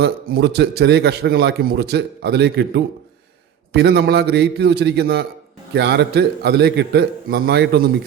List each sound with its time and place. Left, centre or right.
0.0 s a man's voice: right